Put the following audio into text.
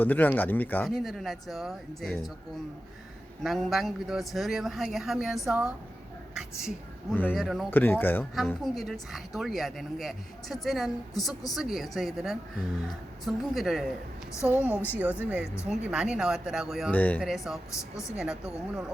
늘어난 거 아닙니까? 많이 늘어났죠. 이제 네. 조금 난방비도 저렴하게 하면서 같이 문을 열어놓고 그러니까요. 환풍기를 잘 돌려야 되는 게 첫째는 구석구석이에요. 저희들은 선풍기를 소음 없이 요즘에 전기 많이 나왔더라고요. 네. 그래서 구석구석에 놔두고 문을.